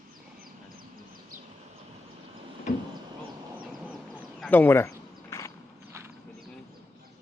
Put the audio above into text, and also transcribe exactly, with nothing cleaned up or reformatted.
ตรงบ่น่ะ